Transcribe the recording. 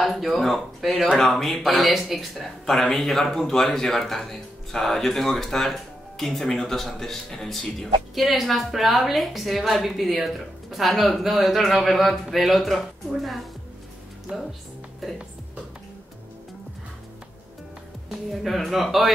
Yo, no, pero a mí, él es extra. Para mí llegar puntual es llegar tarde. O sea, yo tengo que estar 15 minutos antes en el sitio. ¿Quién es más probable que se beba el pipi de otro? O sea, no, no de otro, no, perdón, del otro. Una, dos, tres. No, no, no.